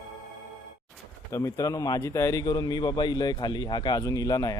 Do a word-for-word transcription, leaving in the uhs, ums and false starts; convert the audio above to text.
तर मित्रांनो, माझी तयारी करून मी बाबा इलय खाली, हा काय अजून इला नाही.